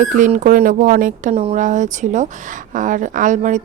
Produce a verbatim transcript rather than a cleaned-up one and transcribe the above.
Clean করে নেব, অনেকটা নোংরা হয়েছিল। আর আলমারি।